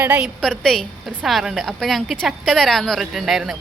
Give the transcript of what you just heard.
എടാ ഇപ്പുറത്തേ ഒരു സാറുണ്ട്, അപ്പം ഞങ്ങൾക്ക് ചക്ക തരാമെന്ന് പറഞ്ഞിട്ടുണ്ടായിരുന്നു.